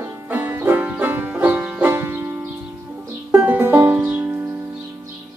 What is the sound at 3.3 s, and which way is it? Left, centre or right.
Music, right.